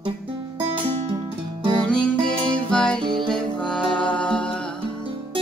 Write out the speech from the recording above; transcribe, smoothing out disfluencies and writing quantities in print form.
Ou ninguém vai lhe levar.